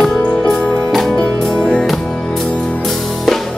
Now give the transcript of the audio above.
(no speech)